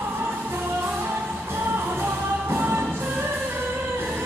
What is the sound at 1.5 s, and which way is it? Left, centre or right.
Music, right.